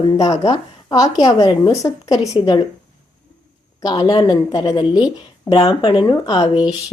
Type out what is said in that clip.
ಬಂದಾಗ ಆಕೆ ಅವರನ್ನು ಸತ್ಕರಿಸಿದಳು. ಕಾಲಾನಂತರದಲ್ಲಿ ಬ್ರಾಹ್ಮಣನು ಆ ವೇಶ್ಯೆ.